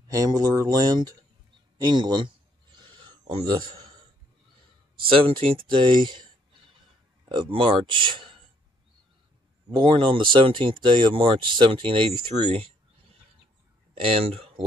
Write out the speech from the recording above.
Hambledon, England, on the 17th day of March. Born on the 17th day of March, 1783, and